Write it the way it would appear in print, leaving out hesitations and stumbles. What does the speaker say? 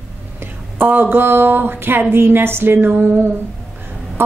آگاه کردی نسل نو.